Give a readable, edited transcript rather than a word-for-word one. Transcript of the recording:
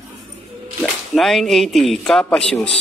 980 Kappa shoes.